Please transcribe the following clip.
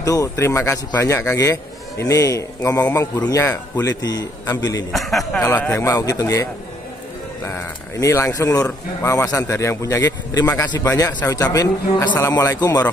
Itu terima kasih banyak, Kang nggih. Ini ngomong-ngomong burungnya boleh diambil ini kalau ada yang mau gitu nggih. Nah, ini langsung, Lur, wawasan dari yang punya nggih. Terima kasih banyak saya ucapin. Assalamualaikum warahmatullahi.